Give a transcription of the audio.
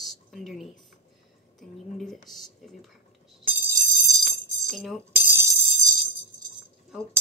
Underneath. Then you can do this if you practice. Okay, nope. Nope.